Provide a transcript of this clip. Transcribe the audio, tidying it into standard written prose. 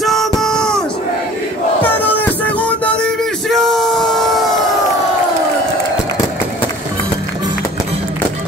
Somos un equipo, pero de segunda división.